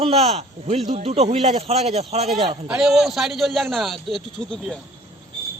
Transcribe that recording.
না, হুইল দুটো হুইল আছে, সরাকে যা, সরাকে যা ওখান থেকে। আরে ও সাইডে চল যাক না, একটু ছুতো দিয়ে।